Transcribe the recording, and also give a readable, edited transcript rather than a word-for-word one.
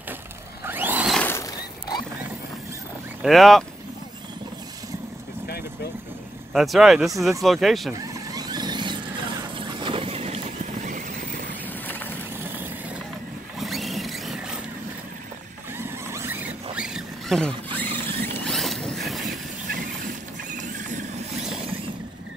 Yeah. It's kind of built for this. That's right. This is its location.